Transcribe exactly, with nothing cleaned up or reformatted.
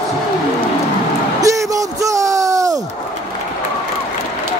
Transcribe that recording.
이범수!